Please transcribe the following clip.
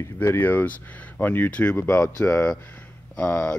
Videos on YouTube about